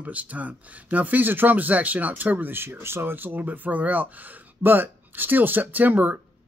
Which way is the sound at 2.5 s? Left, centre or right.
Right.